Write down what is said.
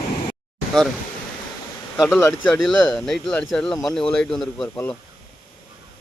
பாரு, கடல் அடித்த அடியில், நைட்டில் அடித்த அடியில் மண் இவ்வளோ ஹைட்டு வந்துருக்கு பாரு பள்ளம்.